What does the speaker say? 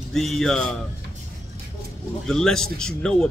The less that you know.